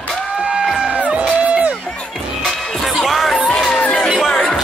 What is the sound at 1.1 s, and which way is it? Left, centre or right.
Music, right.